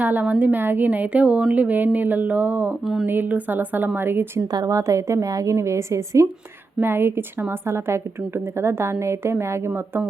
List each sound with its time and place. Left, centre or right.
0.0 s a woman's voice: right
2.8 s speech: centre
3.1 s a woman's voice: right
4.5 s a woman's voice: right
6.7 s a woman's voice: right